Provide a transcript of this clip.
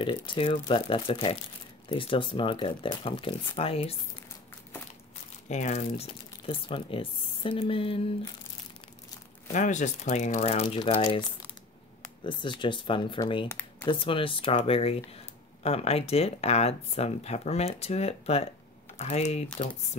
It to, but that's okay. They still smell good. They're pumpkin spice. And this one is cinnamon. And I was just playing around, you guys. This is just fun for me. This one is strawberry. I did add some peppermint to it, but I don't smell.